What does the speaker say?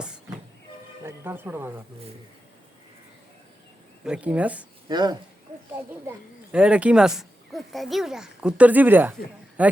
একবার ছোট মাছ আপনি। এটা কি মাছ? হ্যাঁ। এটা কি মাছ? কুত্তার জিবরা।